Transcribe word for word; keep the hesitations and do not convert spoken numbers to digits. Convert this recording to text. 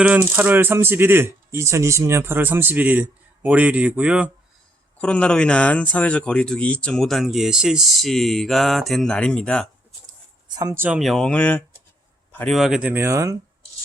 오늘은 팔월 삼십일일, 이천이십 년 팔월 삼십일일 월요일이고요. 코로나로 인한 사회적 거리두기 이 점 오 단계 실시가 된 날입니다. 삼 점 영을 발효하게 되면